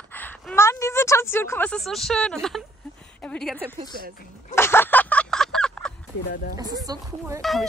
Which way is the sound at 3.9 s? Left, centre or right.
Right.